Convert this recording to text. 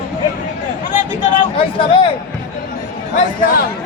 এই ইসলাম, এই। এই ইসলাম।